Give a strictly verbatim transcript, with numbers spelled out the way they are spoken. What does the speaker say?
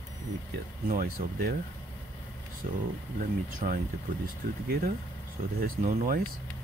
We get noise over there. So let me try to put these two together so there is no noise.